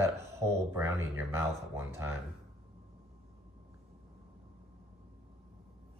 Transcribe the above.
That whole brownie in your mouth at one time.